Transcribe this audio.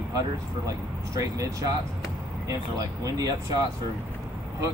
Putters for like straight mid shots, and for like windy up shots or hook.